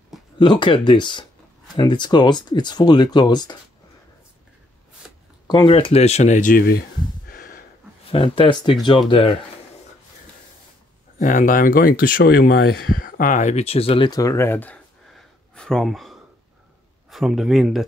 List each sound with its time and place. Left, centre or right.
0.4 s speech: centre
5.5 s speech: centre
7.2 s a sound: left
8.1 s speech: centre
11.1 s speech: left; by 17.8 s centre